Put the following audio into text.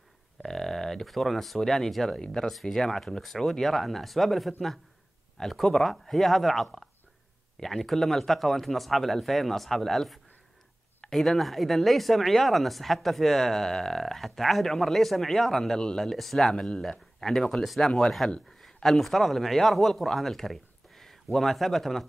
دكتورنا السوداني يدرس في جامعة الملك سعود يرى أن أسباب الفتنة الكبرى هي هذا العطاء، يعني كلما التقوا أنت من أصحاب 2000 من أصحاب 1000. إذا ليس معيارا حتى عهد عمر ليس معيارا للإسلام. عندما يقول الإسلام هو الحل، المفترض المعيار هو القرآن الكريم وما ثبت من.